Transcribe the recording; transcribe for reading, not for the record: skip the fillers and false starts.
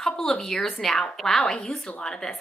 Couple of years now. Wow, I used a lot of this.